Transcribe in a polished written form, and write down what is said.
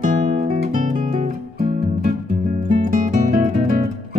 (no speech)